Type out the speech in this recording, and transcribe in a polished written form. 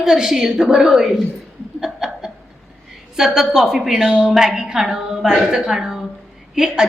करशील तर बरं होईल. सतत कॉफी पिणं, मॅगी खाणं, बाहेरचं खाणं हे.